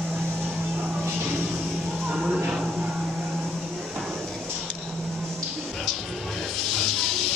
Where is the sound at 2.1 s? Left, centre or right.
Centre.